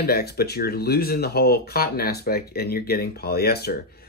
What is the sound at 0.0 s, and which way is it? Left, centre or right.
Speech, left.